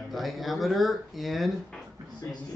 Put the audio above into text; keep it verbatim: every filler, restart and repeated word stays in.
Diameter in